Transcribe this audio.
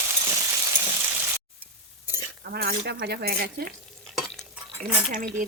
আমার আলুটা ভাজা হয়ে গেছে, এর মধ্যে আমি দিয়ে